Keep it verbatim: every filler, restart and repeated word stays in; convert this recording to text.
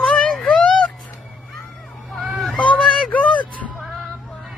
My God! Oh my God!